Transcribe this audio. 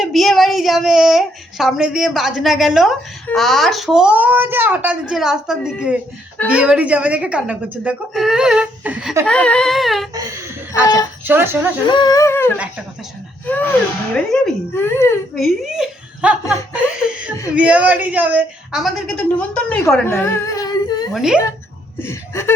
বিয়ে বাড়ি যাবে, সামনে দিয়ে বাজনা গেল আর সোজা হঠাৎ দিচ্ছে রাস্তার দিকে। বিয়ে বাড়ি যাবে দেখে কান্না করছে, দেখো। আচ্ছা শোনো শোনো শোনো শোনো, একটা কথা শোনো, বিয়ে বাড়ি যাবি? বিয়ে বাড়ি যাবে, আমাদেরকে তো নিমন্ত্রণই করে নাই মনি।